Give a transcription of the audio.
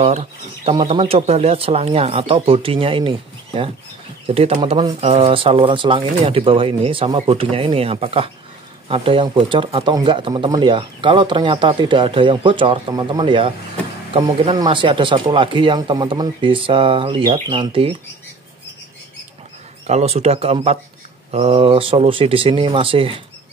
Teman-teman coba lihat selangnya atau bodinya ini ya. Jadi teman-teman saluran selang ini yang di bawah ini sama bodinya ini, apakah ada yang bocor atau enggak teman-teman ya. Kalau ternyata tidak ada yang bocor teman-teman ya, kemungkinan masih ada satu lagi yang teman-teman bisa lihat nanti. Kalau sudah keempat solusi di sini masih